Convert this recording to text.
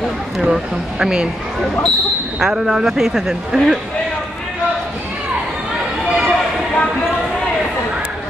You're welcome. I mean, I don't know. I'm not paying attention.